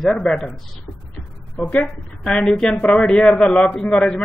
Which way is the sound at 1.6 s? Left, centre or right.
Centre.